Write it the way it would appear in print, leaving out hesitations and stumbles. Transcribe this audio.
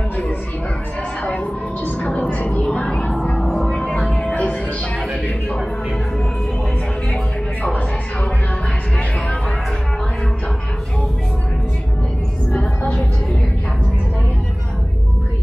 You will see OSS Home just coming to view now. Isn't she beautiful? OSS Home now has control of our final dockout. It's been a pleasure to be your captain today. Please.